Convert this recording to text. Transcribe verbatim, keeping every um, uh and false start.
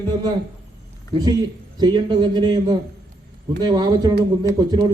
എന്തെന്ന്, കൃഷി ചെയ്യേണ്ടത് എങ്ങനെയെന്ന് കുന്നേ വാവച്ചനോടും കുന്നേ കൊച്ചിനോടും.